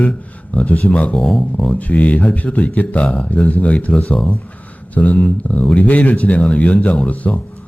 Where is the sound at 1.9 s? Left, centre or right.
Left.